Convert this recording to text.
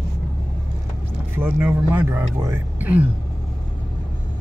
Flooding over my driveway.